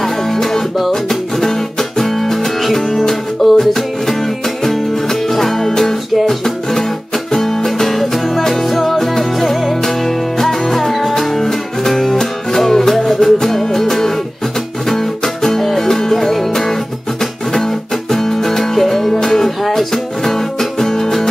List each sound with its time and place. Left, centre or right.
0.0 s music: centre
5.3 s music: centre
15.4 s music: centre
18.2 s music: centre
20.8 s music: centre